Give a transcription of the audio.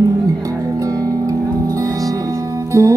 (no speech)